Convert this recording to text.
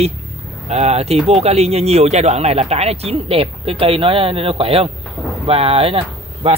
Thì vô kali như nhiều giai đoạn này là trái nó chín đẹp, cái cây nó khỏe không. Và